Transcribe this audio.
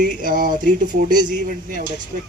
3 to 4 days ఈవెంట్ని I would expect.